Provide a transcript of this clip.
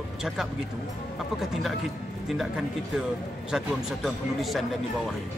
Cakap begitu, apakah tindakan kita persatuan-persatuan penulisan dan di bawahnya?